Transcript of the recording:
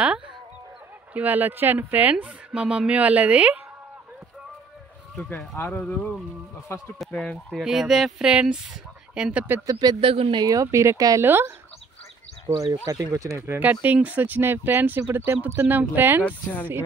ఇవాళ వచ్చాను ఫ్రెండ్స్ మా మమ్మీ వాళ్ళది. ఆ రోజు ఫస్ట్ ఫ్రెండ్స్ ఇదే ఫ్రెండ్స్, ఎంత పెద్ద పెద్దగా ఉన్నాయో బీరకాయలు. కటింగ్ వచ్చినాయి ఫ్రెండ్స్. కటింగ్స్ వచ్చినాయి ఫ్రెండ్స్. ఇప్పుడు తెంపుతున్నాం ఫ్రెండ్స్.